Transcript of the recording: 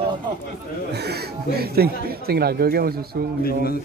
Sing raga ke mau susu.